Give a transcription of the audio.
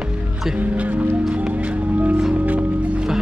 Chi.